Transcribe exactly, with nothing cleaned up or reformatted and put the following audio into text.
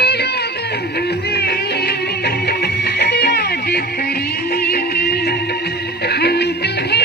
लोग हमें याद करेंगे, हम तुम्हें।